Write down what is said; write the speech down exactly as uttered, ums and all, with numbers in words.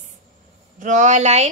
Draw a line.